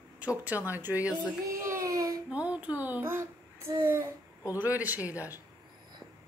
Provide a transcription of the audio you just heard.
Çok can acıyor, yazık. Elim Ne oldu? battı. Olur öyle şeyler.